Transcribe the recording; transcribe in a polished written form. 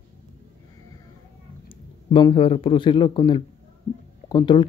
Vamos a reproducirlo con el control.